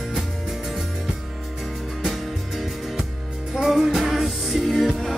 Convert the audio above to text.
Oh, I see love.